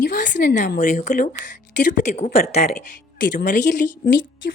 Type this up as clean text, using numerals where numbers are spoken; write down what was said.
ಶ್ರೀನಿವಾಸನನ್ನ ಮೊರೆ ಹೋಗಲು ತಿರುಪತಿಗೂ ಬರ್ತಾರೆ. ತಿರುಮಲೆಯಲ್ಲಿ ನಿತ್ಯ.